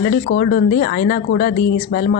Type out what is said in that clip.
Already cold ఉంది, అయినా కూడా దీని స్మెల్.